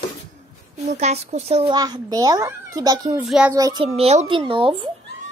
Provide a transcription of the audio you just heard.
No caso, com o celular dela, que daqui uns dias vai ser meu de novo.